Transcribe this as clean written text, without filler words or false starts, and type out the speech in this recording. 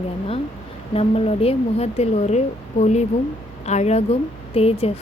நம்மளுடைய முகத்தில் ஒரு பொலிவும் அழகும் தேஜஸ்.